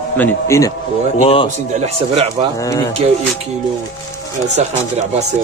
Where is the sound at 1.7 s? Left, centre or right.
Right.